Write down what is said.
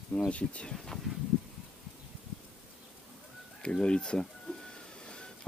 Значит, как говорится,